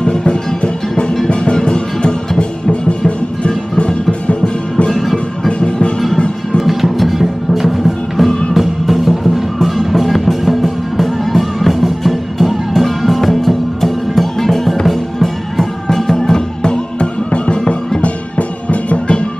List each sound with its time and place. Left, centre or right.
0.0 s music: left
3.7 s music: left
6.6 s music: centre
16.6 s music: left
17.3 s music: left